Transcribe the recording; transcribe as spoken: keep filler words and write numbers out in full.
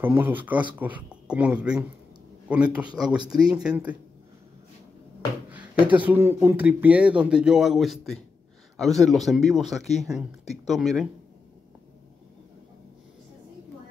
Famosos cascos, como los ven. Con estos hago stream, gente. Este es un, un tripié donde yo hago este. A veces los en vivos aquí en TikTok, miren.